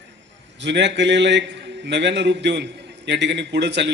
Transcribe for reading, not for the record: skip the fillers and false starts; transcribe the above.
जुन्या कलेला एक नव्यानं रूप देऊन या ठिकाणी पुढे चाललेलं.